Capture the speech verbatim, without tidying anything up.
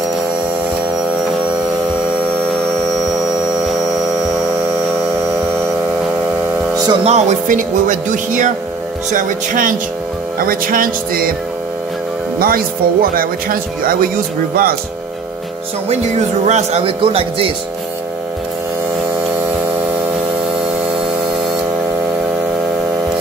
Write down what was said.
So now we finish. We will do here. So I will change. I will change the. Now is forward. I will change. I will use reverse. So when you use reverse, I will go like this.